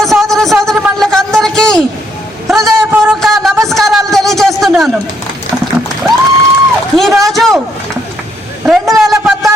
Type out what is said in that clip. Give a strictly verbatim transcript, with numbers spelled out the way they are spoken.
సోదర సోదరి మండలకు అందరికీ హృదయపూర్వక నమస్కారాలు తెలియజేస్తున్నాను. ఈరోజు రెండు వేల పద్నాలుగు.